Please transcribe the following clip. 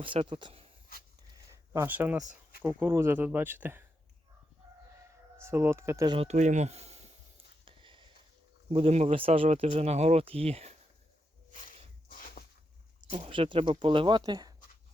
Все тут. А, ще в нас кукурудза тут, бачите. Солодка теж готуємо. Будемо висаджувати вже на город її. О, вже треба поливати.